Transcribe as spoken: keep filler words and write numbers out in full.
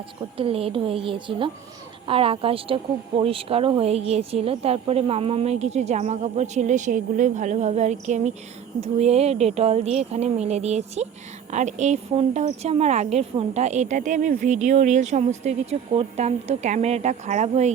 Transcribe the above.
করতে লেট হয়ে গিয়েছিলো, আর আকাশটা খুব পরিষ্কারও হয়ে গিয়েছিলো। তারপরে মামামের কিছু জামা কাপড় ছিল, সেইগুলোই ভালোভাবে আর কি আমি ধুয়ে ডেটল দিয়ে এখানে মেলে দিয়েছি। আর এই ফোনটা হচ্ছে আমার আগের ফোনটা, এটাতে আমি ভিডিও রিল সমস্ত কিছু করতাম, তো ক্যামেরাটা খারাপ হয়ে।